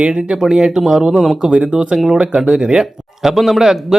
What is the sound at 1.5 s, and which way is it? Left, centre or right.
Speech, right.